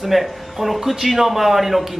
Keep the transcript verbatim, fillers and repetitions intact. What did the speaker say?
つめ、この口の周りの筋。